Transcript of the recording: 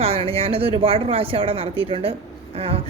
സാധനമാണ്. ഞാനത് ഒരുപാട് പ്രാവശ്യം അവിടെ നടത്തിയിട്ടുണ്ട്.